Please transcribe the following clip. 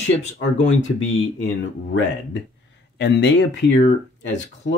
Ships are going to be in red, and they appear as close.